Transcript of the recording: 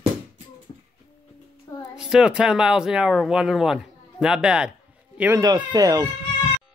Still 10 miles an hour, 1 and 1. Not bad. Even though it failed.